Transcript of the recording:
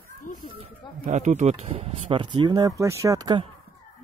А тут вот спортивная площадка.